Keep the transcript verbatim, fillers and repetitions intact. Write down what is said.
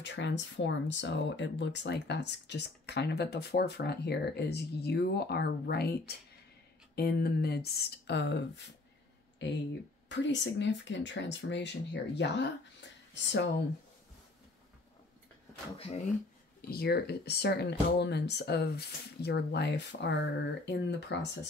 Transform. So it looks like that's just kind of at the forefront here, is you are right in the midst of a pretty significant transformation here. Yeah. So, okay, your certain elements of your life are in the process.